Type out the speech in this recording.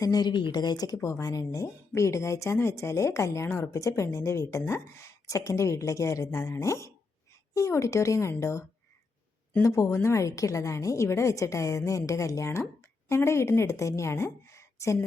തന്നെ ഒരു വീട് കാഴ്ചയ്ക്ക് പോകാനുണ്ട്. വീട് കാഴ്ച എന്ന് വെച്ചാൽ കല്യാണം ഉറപ്പിച്ച പെണ്ണിന്റെ വീട്ടിൽ നിന്ന് ചെക്കന്റെ വീട്ടിലേക്ക് വരുന്നതാണ്. ഈ ഓഡിറ്റോറിയം കണ്ടോ? ഇന്ന് പോകുന്ന വഴിക്കുള്ളതാണ്. ഇവിടെ വെച്ചിട്ടായിരുന്നു എന്റെ കല്യാണം. ഞങ്ങളുടെ വീടിന്റെ അടുത്ത് തന്നെയാണ്.